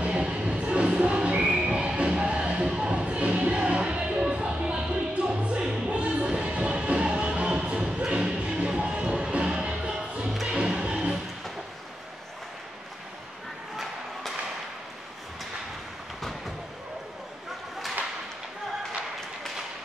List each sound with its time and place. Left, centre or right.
0.0 s music: centre